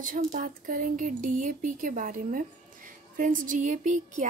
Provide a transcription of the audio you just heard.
आज हम बात करेंगे डीएपी के बारे में। फ्रेंड्स, डीएपी क्या